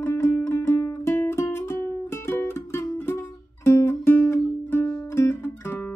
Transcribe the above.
(no speech)